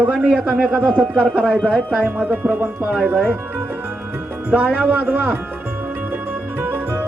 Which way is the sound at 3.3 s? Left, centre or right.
Right.